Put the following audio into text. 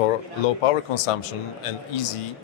For low power consumption and easy.